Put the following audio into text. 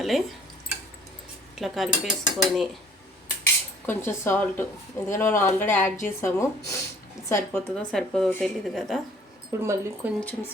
ఇట్లా కలిపేసుకొని కొంచెం సాల్ట్, ఎందుకంటే మనం ఆల్రెడీ యాడ్ చేసాము, సరిపోతుందో సరిపోదో తెలియదు కదా. ఇప్పుడు మళ్ళీ కొంచెం.